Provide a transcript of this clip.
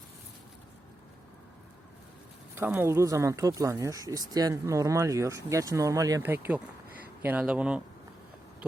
Tam olduğu zaman toplanıyor. İsteyen normal yiyor. Gerçi normal yiyen pek yok. Genelde bunu.